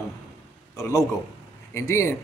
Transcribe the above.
Of the logo. And then